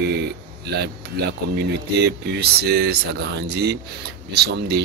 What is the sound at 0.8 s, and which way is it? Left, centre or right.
Speech, right.